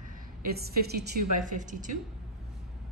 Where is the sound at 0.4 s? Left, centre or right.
Right.